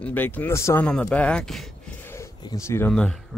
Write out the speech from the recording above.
Baked in the sun on the back. You can see it on the